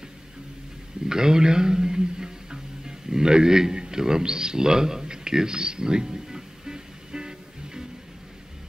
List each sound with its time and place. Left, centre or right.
1.0 s music: right